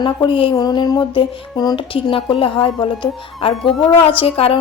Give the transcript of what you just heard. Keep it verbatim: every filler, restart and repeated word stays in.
করি এই উনুনের মধ্যে, উনুনটা ঠিক না করলে হয় বলো তো? আর গোবরও আছে, কারণ।